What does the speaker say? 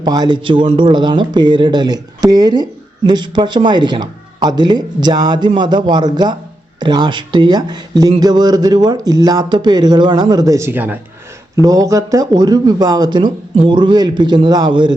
പാലിച്ചുകൊണ്ടുള്ളതാണ് പേരിടൽ. പേര് നിഷ്പക്ഷമായിരിക്കണം. അതിൽ ജാതി, മത, വർഗ, രാഷ്ട്രീയ, ലിംഗവേർതിരിവുകൾ ഇല്ലാത്ത പേരുകൾ വേണം നിർദ്ദേശിക്കാനായി. ലോകത്തെ ഒരു വിഭാഗത്തിനും മുറിവേൽപ്പിക്കുന്നതാവരുത്.